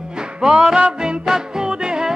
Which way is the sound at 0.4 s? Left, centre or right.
Centre.